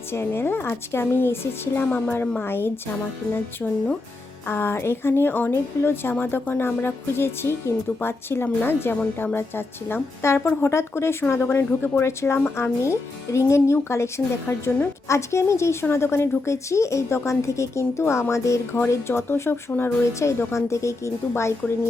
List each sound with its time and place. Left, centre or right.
0.1 s a woman's voice: left
4.4 s a woman's voice: left
14.4 s a woman's voice: left
15.0 s a woman's voice: left